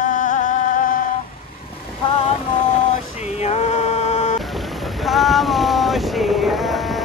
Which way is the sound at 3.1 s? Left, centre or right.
Left.